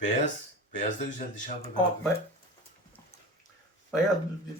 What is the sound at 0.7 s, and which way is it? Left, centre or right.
Speech, left.